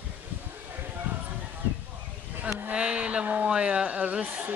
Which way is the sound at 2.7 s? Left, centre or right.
Right.